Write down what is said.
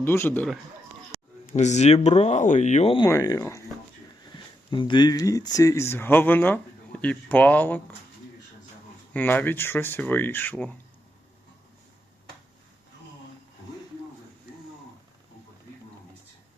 Дуже дороге. Зібрали, йо-моє. Дивіться, із говна і палок. Навіть щось вийшло.